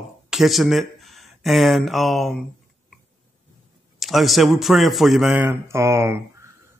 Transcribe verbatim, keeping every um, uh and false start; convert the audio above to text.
Catching it. And um, like I said, we're praying for you, man. Um,